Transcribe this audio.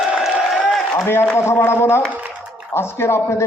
আমি আর কথা বাড়াবো না। আজকের আপনাদের।